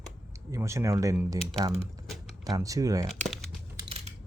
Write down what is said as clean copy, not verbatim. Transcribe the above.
Emotional Lens จริงตามชื่อเลยอะ